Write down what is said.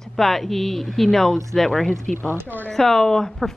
But he knows that we're his people. Shorter. So